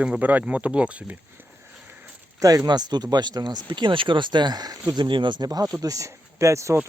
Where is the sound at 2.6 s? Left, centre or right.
Right.